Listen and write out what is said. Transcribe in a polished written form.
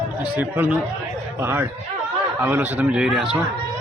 શ્રીફળનું પહાડ આવેલો છે, તમે જોઈ રહ્યા છો.